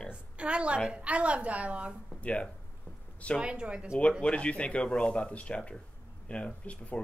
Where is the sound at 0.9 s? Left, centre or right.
Right.